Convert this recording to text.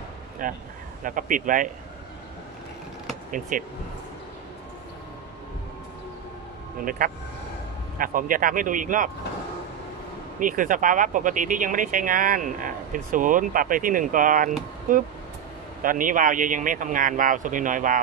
แล้วก็ปิดไว้ เป็นเสร็จ เห็นไหมครับ ผมจะทำให้ดูอีกรอบ นี่คือสภาวะปกติที่ยังไม่ได้ใช้งานเป็นศูนย์ปรับไปที่1ก่อนปุ๊บ ตอนนี้วาล์วยังไม่ทำงานวาล์ว solenoid วาล์ว